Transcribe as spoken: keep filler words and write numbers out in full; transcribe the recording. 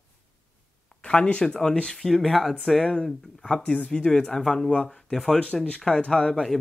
Kann ich jetzt auch nicht viel mehr erzählen, habe dieses Video jetzt einfach nur der Vollständigkeit halber eben.